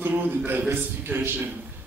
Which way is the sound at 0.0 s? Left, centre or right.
Right.